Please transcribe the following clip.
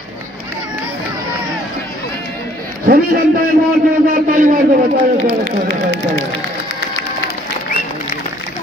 सभी जनता एक बार जोरदार ताली मार दो, बताइए स्वागत।